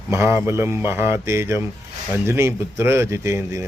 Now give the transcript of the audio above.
મહાબલમ મહાતેજમ અંજની પુત્ર જીતેન્દ્રિય.